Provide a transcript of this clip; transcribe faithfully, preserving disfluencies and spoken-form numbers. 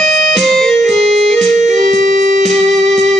(no speech)